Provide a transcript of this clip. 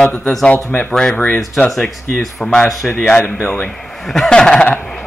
That this ultimate bravery is just an excuse for my shitty item building.